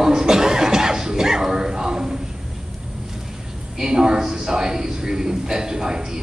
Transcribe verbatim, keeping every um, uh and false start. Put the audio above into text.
Actually are um, in our society is really theft of ideas.